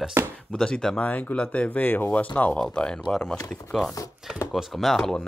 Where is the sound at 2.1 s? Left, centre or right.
Left.